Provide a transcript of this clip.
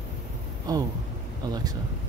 Oh, Alexa.